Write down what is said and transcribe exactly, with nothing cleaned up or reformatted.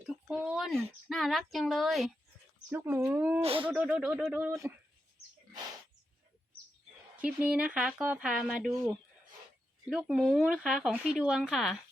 ทุกคนน่ารักจังเลย ลูกหมูอุดอุดอุดอุดอุดอุดอุด คลิปนี้นะคะก็พามาดู ลูกหมูนะคะของพี่ดวงค่ะ